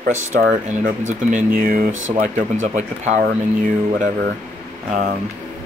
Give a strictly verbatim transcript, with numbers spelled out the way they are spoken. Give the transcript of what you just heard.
Press start and it opens up the menu. Select opens up like the power menu, whatever. Um,